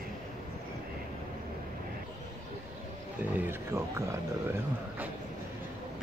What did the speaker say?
Te ir kaut kāda vēl.